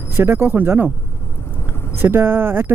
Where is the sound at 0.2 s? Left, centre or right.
Right.